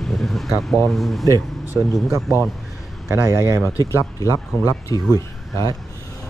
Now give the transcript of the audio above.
Carbon đều, sơn nhúng carbon. Cái này anh em mà thích lắp thì lắp, không lắp thì hủy. Đấy.